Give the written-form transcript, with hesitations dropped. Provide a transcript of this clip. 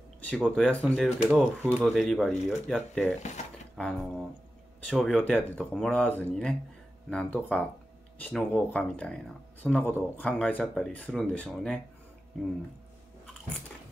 仕事休んでるけど、フードデリバリーやって、傷病手当とかもらわずにね、なんとかしのごうかみたいな、そんなことを考えちゃったりするんでしょうね。うん。